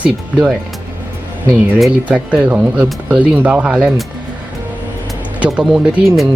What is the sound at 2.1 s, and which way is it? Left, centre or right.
Speech, centre.